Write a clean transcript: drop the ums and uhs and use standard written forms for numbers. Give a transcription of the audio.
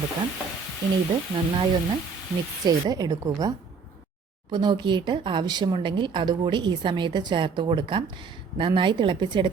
കൊടുക്കാം. ഇനി ഇത് നന്നായി ഒന്ന് മിക്സ് ചെയ്ത് എടുക്കുക. ഉപ്പ് നോക്കിയിട്ട് ആവശ്യമുണ്ടെങ്കിൽ അതുകൂടി ഈ സമയത്ത് ചേർത്ത് കൊടുക്കാം. നന്നായി തിളപ്പിച്ചെടുക്കാം.